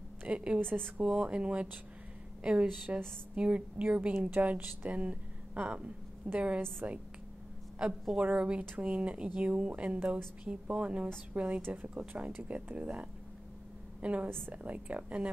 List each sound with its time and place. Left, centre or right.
0.3 s speech: right
0.6 s a woman's voice: right
1.0 s speech: right
8.2 s speech: right
9.9 s a woman's voice: right
10.4 s speech: right